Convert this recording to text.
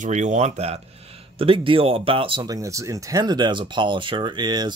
Where you want that. The big deal about something that's intended as a polisher is